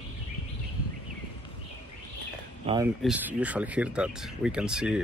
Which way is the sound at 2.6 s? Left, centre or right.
Centre.